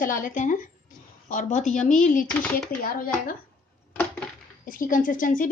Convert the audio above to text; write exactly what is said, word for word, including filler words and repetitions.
चला लेते हैं और बहुत यमी लीची शेक तैयार हो जाएगा। इसकी कंसिस्टेंसी।